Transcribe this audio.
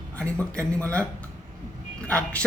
आणि मग त्यांनी मला अक्षर.